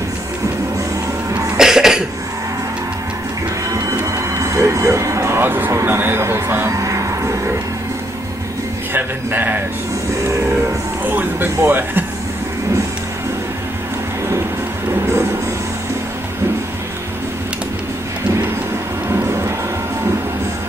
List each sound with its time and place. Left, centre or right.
1.6 s cough: centre
4.4 s music: right
5.4 s a sound: right
5.7 s a sound: right
5.9 s speech: right
6.8 s music: right
8.9 s speech: right
11.1 s speech: right
19.1 s vehicle: right